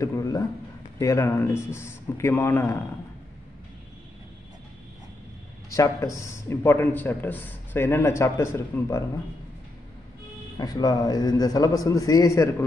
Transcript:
உள்ள real analysis முக்கியமான chapters, important chapters. So என்னென்ன சாப்டர்ஸ் இருக்குன்னு பாருங்கள். ஆக்சுவலாக இது இந்த சிலபஸ் வந்து சிஎஸ்ஐஆருக்குள்ள.